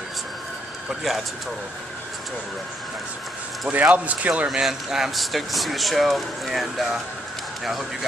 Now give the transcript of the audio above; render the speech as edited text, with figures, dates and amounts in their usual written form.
So, but yeah, it's a total rip. Nice. Well, the album's killer, man. I'm stoked to see the show, and I hope you guys.